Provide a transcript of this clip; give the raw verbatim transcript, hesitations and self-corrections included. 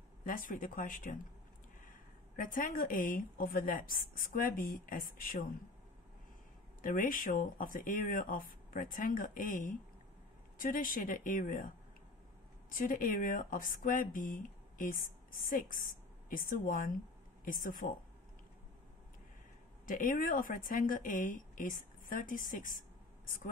Let's read the question. Rectangle A overlaps square B as shown. The ratio of the area of rectangle A to the shaded area to the area of square B is six is to one is to four. The area of rectangle A is thirty-six square.